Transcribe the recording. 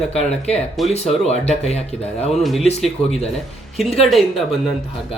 ಕಾರಣಕ್ಕೆ ಪೊಲೀಸವರು ಅಡ್ಡ ಕೈ ಹಾಕಿದ್ದಾರೆ. ಅವನು ನಿಲ್ಲಿಸ್ಲಿಕ್ಕೆ ಹೋಗಿದ್ದಾನೆ. ಹಿಂದ್ಗಡೆಯಿಂದ ಬಂದಂತಹ.